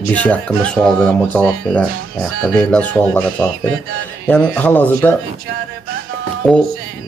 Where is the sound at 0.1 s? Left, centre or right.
Centre.